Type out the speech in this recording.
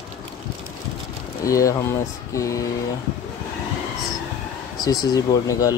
ये हम इसकी CCC board निकाल।